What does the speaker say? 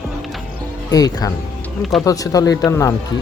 এইখানে। কথা হচ্ছে তাহলে এটার নাম কি?